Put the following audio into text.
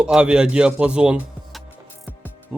Авіадіапазон.